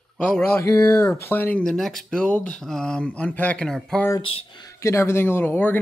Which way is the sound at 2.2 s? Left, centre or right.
Left.